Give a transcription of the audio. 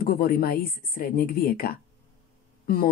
Odgovorima iz srednjeg vijeka.